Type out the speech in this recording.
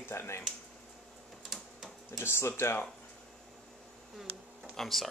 That name. It just slipped out. I'm sorry.